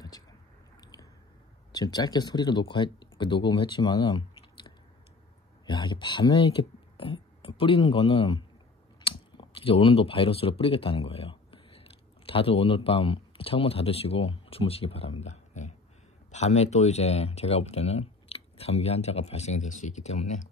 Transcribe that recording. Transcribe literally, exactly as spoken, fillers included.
지금 지금 짧게 소리를 녹화했, 녹음했지만은, 야, 이게 밤에 이렇게 뿌리는 거는 이제 오늘도 바이러스를 뿌리겠다는 거예요. 다들 오늘 밤 창문 닫으시고 주무시기 바랍니다. 네. 밤에 또 이제 제가 볼 때는 감기 환자가 발생이 될 수 있기 때문에.